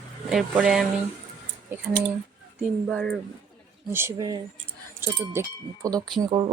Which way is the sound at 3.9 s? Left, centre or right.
Centre.